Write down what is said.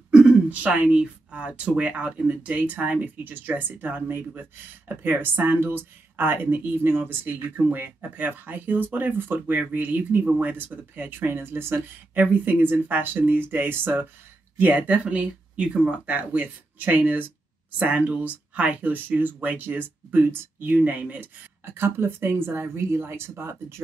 shiny to wear out in the daytime if you just dress it down maybe with a pair of sandals. In the evening, obviously, you can wear a pair of high heels, whatever footwear really. You can even wear this with a pair of trainers. Listen, everything is in fashion these days. So yeah, definitely you can rock that with trainers, sandals, high heel shoes, wedges, boots, you name it. A couple of things that I really liked about the dress.